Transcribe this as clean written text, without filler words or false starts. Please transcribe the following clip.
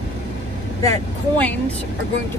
That coins are going to